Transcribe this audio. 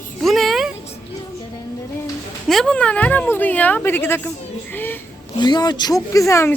Bu ne? Ne bunlar? Nereden buldun ya? Bir iki dakika. Rüya çok güzelmiş.